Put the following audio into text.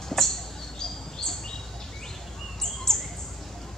(no speech)